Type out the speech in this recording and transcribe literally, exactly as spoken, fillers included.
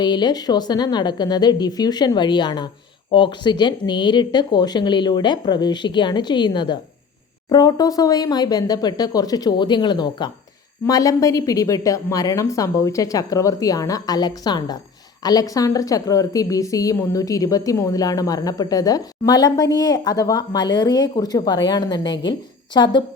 ശ്വസനം നടക്കുന്നത് ഡിഫ്യൂഷൻ വഴിയാണ്. ഓക്സിജൻ നേരിട്ട് കോശങ്ങളിലൂടെ പ്രവേശിക്കുകയാണ് ചെയ്യുന്നത്. പ്രോട്ടോസോവയുമായി ബന്ധപ്പെട്ട് കുറച്ച് ചോദ്യങ്ങൾ നോക്കാം. മലമ്പനി പിടിപെട്ട് മരണം സംഭവിച്ച ചക്രവർത്തിയാണ് അലക്സാണ്ടർ. അലക്സാണ്ടർ ചക്രവർത്തി B C E മുന്നൂറ്റി ഇരുപത്തി മൂന്നിലാണ് മരണപ്പെട്ടത്. മലമ്പനിയെ അഥവാ മലേറിയയെക്കുറിച്ച് പറയുകയാണെന്നുണ്ടെങ്കിൽ ചതുപ്പ്.